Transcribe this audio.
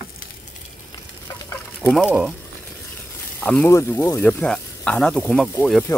고마워. 안 먹어주고 옆에 안 와도 고맙고 옆에.